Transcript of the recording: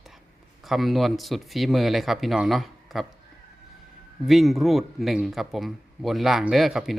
คำนวณสุดฝีมือเลยครับพี่น้องเนาะครับ วิ่งรูด1ครับผมบนล่างเด้อครับพี่น้อง